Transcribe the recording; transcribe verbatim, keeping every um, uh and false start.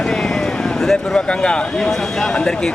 హృదయపూర్వకంగా అందరికీ.